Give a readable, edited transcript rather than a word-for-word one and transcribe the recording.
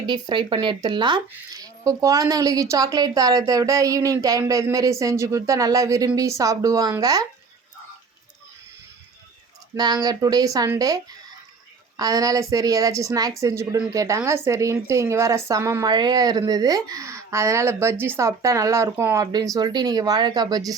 Deep fry பண்ணி எடுத்துடலாம். இப்போ குழந்தைங்களுக்கு சாக்லேட் தரதை விட ஈவினிங் டைமில் இதுமாரி செஞ்சு கொடுத்தா நல்லா விரும்பி சாப்பிடுவாங்க. நாங்கள் டுடே சண்டே, அதனால் சரி ஏதாச்சும் ஸ்நாக்ஸ் செஞ்சு கொடுன்னு கேட்டாங்க. சரின்ட்டு இங்கே வேறு செம மழையாக இருந்தது. அதனால் பஜ்ஜி சாப்பிட்டா நல்லாயிருக்கும் அப்படின்னு சொல்லிட்டு இன்றைக்கி வாழைக்காய் பஜ்ஜி.